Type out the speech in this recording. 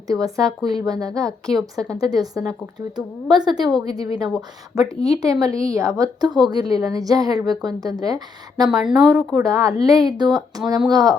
ಹೊಸ ಕುಯಿಲು ಬಂದಾಗ ಅಕ್ಕಿ ಒಪ್ಸೋಕ್ಕಂತ ದೇವಸ್ಥಾನಕ್ಕೆ ಹೋಗ್ತೀವಿ. ತುಂಬ ಸತಿ ಹೋಗಿದ್ದೀವಿ ನಾವು. ಬಟ್ ಈ ಟೈಮಲ್ಲಿ ಯಾವತ್ತೂ ಹೋಗಿರಲಿಲ್ಲ. ನಿಜ ಹೇಳಬೇಕು ಅಂತಂದರೆ ನಮ್ಮ ಅಣ್ಣವರು ಕೂಡ ಅಲ್ಲೇ ಇದ್ದು ನಮ್ಗೆ.